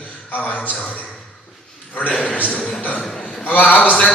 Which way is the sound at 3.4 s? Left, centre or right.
Left.